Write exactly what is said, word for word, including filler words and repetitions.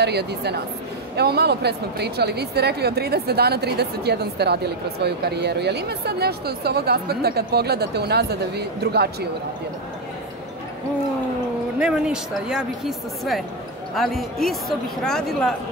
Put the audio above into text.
Period iza nas. Evo, malo pre smo pričali, vi ste rekli od trideset dana, trideset jedan ste radili kroz svoju karijeru. Jel ima sad nešto s ovog aspekta kad pogledate unazad da bi drugačije uradili? U, nema ništa, ja bih isto sve, ali isto bih radila.